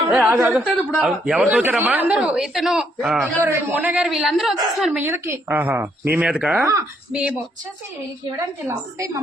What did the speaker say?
ఆగు, ఆగు. ఆగు. ఎవరు తోచారమ్మా? అందరూ ఇతను మోనా గారు వీళ్ళందరూ వచ్చేస్తున్నారు మీదకి. ఆహా, మీ మీదకా? మేము వచ్చేసి వీళ్ళకి ఇవ్వడానికి ఇలా వస్తే.